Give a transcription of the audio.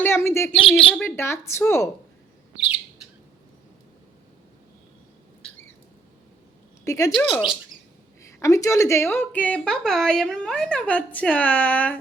আমি দেখলাম এভাবে ডাকছো। পিকাজো, আমি চলে যাই। ওকে বাবাই, আমার ময়না বাচ্চা।